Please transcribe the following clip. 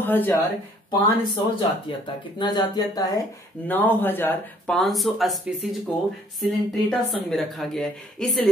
9500 जातीयता। कितना जातीयता है? 9500 स्पीसीज को सिलेंट्रेटा संघ में रखा गया है। इस।